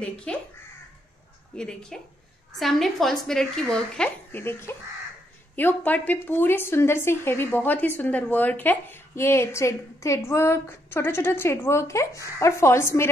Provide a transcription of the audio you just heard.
देखिए, ये देखिए सामने फॉल्स मिरर की वर्क है। ये देखिए योक पार्ट पे पूरे सुंदर से हेवी बहुत ही सुंदर वर्क है। ये थ्रेड वर्क, छोटा छोटा थ्रेड वर्क है और फॉल्स मिरर।